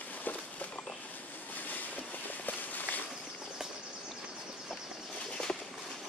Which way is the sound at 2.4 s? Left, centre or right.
Left.